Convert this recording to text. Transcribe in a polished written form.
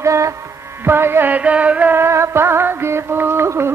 బయగవ పాగిము.